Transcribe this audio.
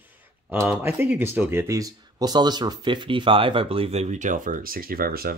I think you can still get these. We'll sell this for $55. I believe they retail for $65 or